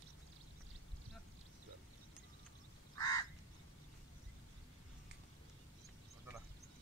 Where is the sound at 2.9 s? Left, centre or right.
Centre.